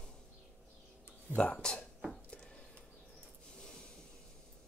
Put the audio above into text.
That.